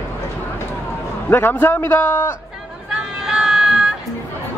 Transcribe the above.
네, 감사합니다. 감사합니다.